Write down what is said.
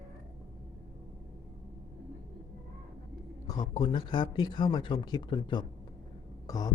ขอบคุณนะครับที่เข้ามาชมคลิปจนจบ ขอ